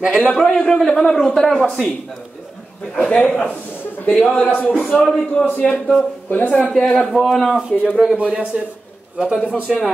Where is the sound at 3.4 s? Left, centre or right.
Left.